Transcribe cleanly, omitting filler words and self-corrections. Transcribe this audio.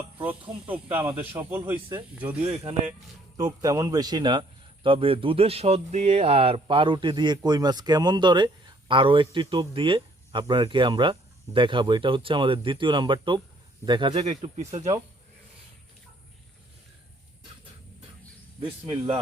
প্রথম টোপটা আমাদের সফল হয়েছে, যদিও এখানে টোপ তেমন বেশি না, তবে দুধের সদ দিয়ে আর পাউরুটি দিয়ে কই মাছ কেমন ধরে আরও একটি টোপ দিয়ে আপনাকে আমরা দেখাবো। এটা হচ্ছে আমাদের দ্বিতীয় নাম্বার টোপ। দেখা যাক, একটু পিছে যাও। বিসমিল্লাহ।